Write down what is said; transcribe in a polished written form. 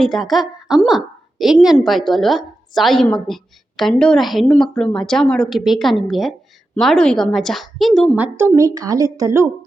ಮಾಡಿದಾಗ ಅಮ್ಮ ಈಗ ನೆನಪಾಯ್ತು ಅಲ್ವಾ? ಸಾಯಿ ಮಗ್ನೆ, ಕಂಡೋರ ಹೆಣ್ಣು ಮಕ್ಕಳು ಮಜಾ ಮಾಡೋಕೆ ಬೇಕಾ ನಿಮಗೆ? ಮಾಡು ಈಗ ಮಜಾ ಎಂದು ಮತ್ತೊಮ್ಮೆ ಕಾಲೆತ್ತಲು.